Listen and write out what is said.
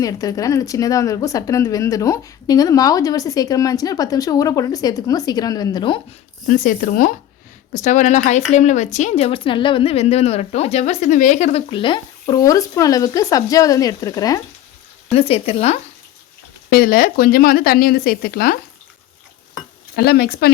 எடுத்துருக்கிறேன். நல்லா சின்னதாக வந்து இருக்கும், சட்டுன்னு வந்து வெந்துடும். நீங்கள் வந்து மாவு ஜவ்வரிசி சேர்க்குற மாதிரி இருந்துச்சுன்னா ஒரு 10 நிமிஷம் ஊற போட்டுட்டு சேர்த்துக்கோங்க, சீக்கிரம் வந்து வெந்துடும். வந்து சேர்த்துருவோம். இப்போ ஸ்டவ்வை நல்லா ஹை ஃப்ளேமில் வச்சு ஜவ்வரிசி நல்லா வந்து வெந்து வந்து வரட்டும். ஜவ்வரிசி வந்து வேகிறதுக்குள்ளே ஒரு ஸ்பூன் அளவுக்கு சப்ஜா வந்து எடுத்துருக்கிறேன், வந்து சேர்த்துடலாம். இதில் கொஞ்சமாக வந்து தண்ணி வந்து சேர்த்துக்கலாம். நல்லா மிக்ஸ் பண்ணி.